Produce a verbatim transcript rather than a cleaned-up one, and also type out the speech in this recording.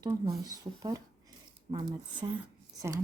No i super. Mamy C, C.